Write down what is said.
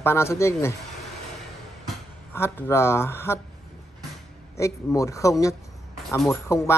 Panasonic này, HRH X10 nhé, 103.